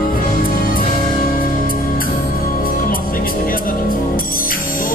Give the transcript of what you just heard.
Come on, sing it together.